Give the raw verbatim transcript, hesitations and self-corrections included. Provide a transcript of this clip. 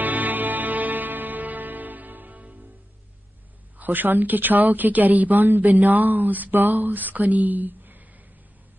خوش آن که چاک گریبان به ناز باز کنی.